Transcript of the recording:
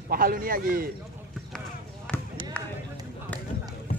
Pahalu nia' ji.